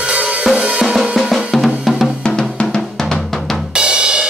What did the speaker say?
(no speech)